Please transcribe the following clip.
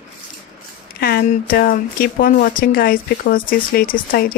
And keep on watching guys, because this latest idea.